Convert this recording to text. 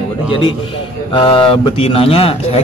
Jadi betinanya saya